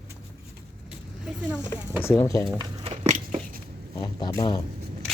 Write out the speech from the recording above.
ไปซื้อน้ำแข็ง ไปซื้อน้ำแข็ง อ่ะตามมา